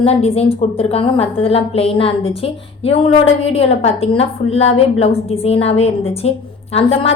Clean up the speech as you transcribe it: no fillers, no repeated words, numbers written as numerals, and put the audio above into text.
தான் டிசைன்ஸ் கொடுத்துருக்காங்க, மற்றதெல்லாம் ப்ளெயினாக இருந்துச்சு. இவங்களோட வீடியோவில் பார்த்தீங்கன்னா ஃபுல்லாகவே ப்ளவுஸ் டிசைனாகவே இருந்துச்சு. அந்த மாதிரி.